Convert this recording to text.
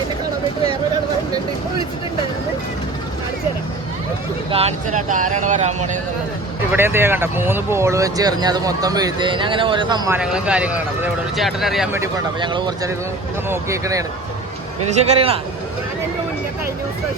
എന്നെ കാണാൻ വേണ്ടി വേറെ ഒരാൾ വരുന്നുണ്ട്. ഇപ്പൊ വിളിച്ചിട്ടുണ്ടായിരുന്നു, കാണിച്ചു തരാം. കാണിച്ചരാട്ട് ആരാണ് വരാൻ പോണേന്നുള്ളത്. ഇവിടെ എന്ത് ചെയ്യാൻ കണ്ട, മൂന്ന് ബോൾ വെച്ച് എറിഞ്ഞ് അത് മൊത്തം വീഴ്ത്തി കഴിഞ്ഞാൽ അങ്ങനെ ഓരോ സമ്മാനങ്ങളും കാര്യങ്ങളാണ്. അപ്പൊ ഇവിടെ ഒരു ചേട്ടൻ അറിയാൻ വേണ്ടി പോകണ്ട. അപ്പൊ ഞങ്ങൾ കുറച്ചേരം ഇത് നോക്കി നിൽക്കണേണ്. ഫിനിഷൊക്കെ അറിയണ. ഞാൻ എന്റെ മുന്നേ കഴിഞ്ഞ ദിവസം.